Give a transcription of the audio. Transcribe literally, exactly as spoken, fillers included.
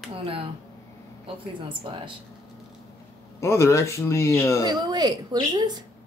Oh no. Oh, please don't splash. Oh, they're actually, uh... Wait, wait, wait. What is this?